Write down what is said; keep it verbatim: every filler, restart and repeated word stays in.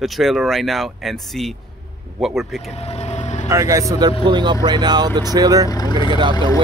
the trailer right now and see what we're picking. All right, guys, so they're pulling up right now the trailer. We're gonna get out their way.